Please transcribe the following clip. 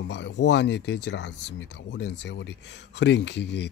호환이 되질 않습니다. 오랜 세월이 흐린 기계이기.